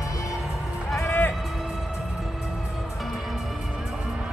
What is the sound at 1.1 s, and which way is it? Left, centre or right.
Music, left.